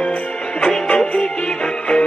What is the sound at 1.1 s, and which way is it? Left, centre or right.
Music, left.